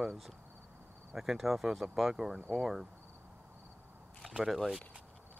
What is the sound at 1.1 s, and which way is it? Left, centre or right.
Speech, centre.